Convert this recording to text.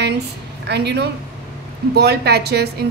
ends and bald patches in.